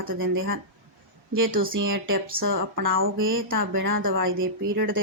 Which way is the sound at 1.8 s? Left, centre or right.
Right.